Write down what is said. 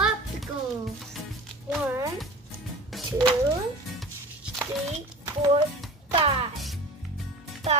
Popsicles. 1, 2, 3, 4, 5.